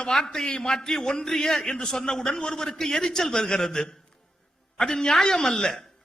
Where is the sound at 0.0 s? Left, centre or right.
Left.